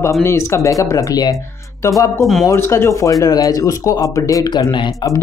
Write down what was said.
हमने इसका बैकअप रख लिया है। तो अब आपको मोड्स का जो फोल्डर है उसको अपडेट करना है।